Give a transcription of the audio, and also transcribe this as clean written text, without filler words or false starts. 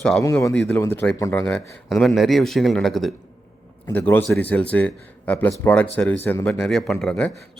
So அவங்க வந்து இதில் வந்து ட்ரை பண்ணுறாங்க. அந்த மாதிரி நிறைய விஷயங்கள் நடக்குது. இந்த grocery sales plus product service அந்த மாதிரி நிறைய பண்ணுறாங்க.